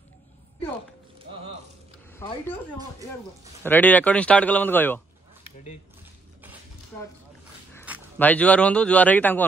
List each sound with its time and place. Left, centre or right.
2.1 s speech: centre
3.6 s speech: centre
7.8 s speech: centre